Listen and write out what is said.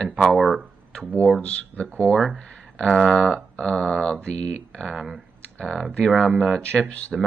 And power towards the core. The VRAM chips, the